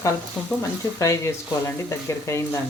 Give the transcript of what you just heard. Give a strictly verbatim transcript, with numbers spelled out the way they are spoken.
కలుపుకుంటూ మంచిగా ఫ్రై చేసుకోవాలండి దగ్గరికి అయిందంటే.